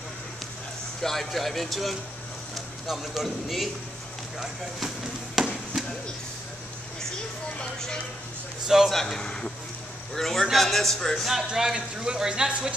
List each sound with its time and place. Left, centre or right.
1.0 s speech: centre
7.0 s a sound: centre
8.6 s a man's voice: centre
8.9 s a man's voice: centre
11.2 s speech: centre